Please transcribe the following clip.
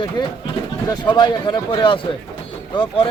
দেখি যে সবাই এখানে পড়ে আছে। তো পরে।